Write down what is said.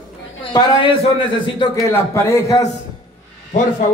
Para eso necesito que las parejas, por favor.